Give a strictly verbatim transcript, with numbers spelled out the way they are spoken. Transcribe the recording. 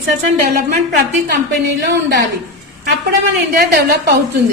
Research and development ప్రతి కంపెనీలో ఉండాలి. అప్పుడే మన ఇండియా డెవలప్ అవుతుంది.